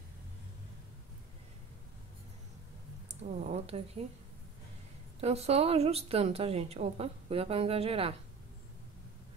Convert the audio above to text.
Ó, outra aqui. Então, só ajustando, tá, gente? Opa, cuidado pra não exagerar.